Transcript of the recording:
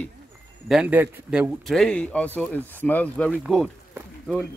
Then the tree also, it smells very good. So.